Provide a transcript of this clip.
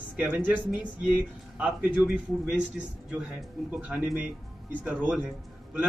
Scavengers means ये आपके जो भी फूड वेस्ट जो है उनको खाने में इसका रोल है।